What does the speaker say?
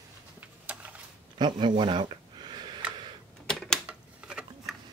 Oh, that went out.